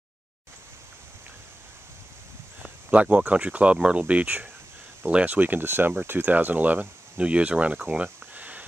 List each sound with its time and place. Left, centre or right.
2.6 s speech: centre